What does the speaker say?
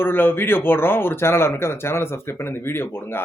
ஒரு வீடியோ போடுறோம், ஒரு சேனல் ஆரம்பிக்க, அந்த சேனலை சப்ஸ்கிரைப் பண்ணி இந்த வீடியோ போடுங்க.